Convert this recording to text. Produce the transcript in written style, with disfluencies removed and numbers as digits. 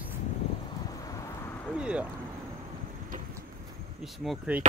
Oh yeah. You small creek.